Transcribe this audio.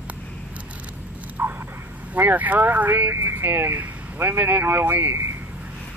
We are currently in limited release.